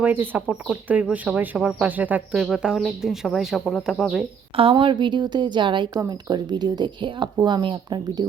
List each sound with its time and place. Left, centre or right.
0.0 s speech: right
2.3 s speech: centre
4.7 s speech: right
6.0 s speech: right